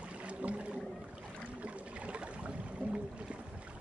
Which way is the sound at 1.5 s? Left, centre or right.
Right.